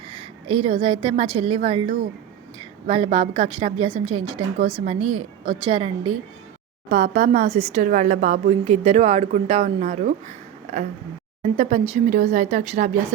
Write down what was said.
ఈరోజు అయితే మా చెల్లి వాళ్ళు వాళ్ళ బాబుకి అక్షరాభ్యాసం చేయించడం కోసమని వచ్చారండి. పాప, మా సిస్టర్ వాళ్ళ బాబు ఇంకిద్దరు ఆడుకుంటా ఉన్నారు. అనంత పంచమి రోజు అయితే అక్షరాభ్యాసం.